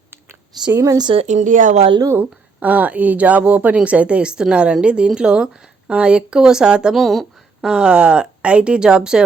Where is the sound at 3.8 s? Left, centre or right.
Right.